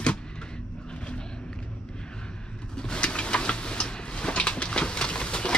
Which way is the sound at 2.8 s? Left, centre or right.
Left.